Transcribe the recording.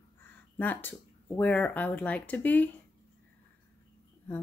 Not where I would like to be.